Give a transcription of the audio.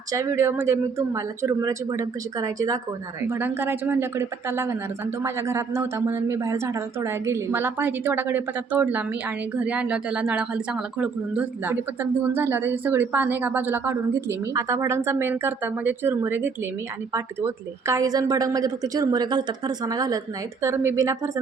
आजच्या व्हिडिओमध्ये मी तुम्हाला चुरमुऱ्याची भडंग कशी करायची दाखवणार आहे. भडंग करायची म्हणल्याकडे पत्ता लागणारच आणि तो माझ्या घरात नव्हता म्हणून मी बाहेर झाडाला तोडायला गेले. मला पाहिजे तेवढा कढीपत्ता तोडला मी आणि घरी आणल्यावर त्याला नळाखाली चांगला खळखळून धुतला. कढीपत्ता धुवून झाल्यावर त्याची सगळी पानं एका बाजूला काढून घेतली मी. आता भडंगचा मेन करता म्हणजे चिरमुरे घेतले मी आणि पाटीत ओतले. काही जण भडंगमध्ये फक्त चिरमुरे घालतात, फरसाणा घालत नाहीत. तर मी बिना फरसाणा.